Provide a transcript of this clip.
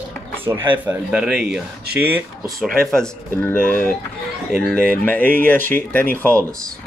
السلحفة البرية شيء، والسلحفة المائية شيء تاني خالص.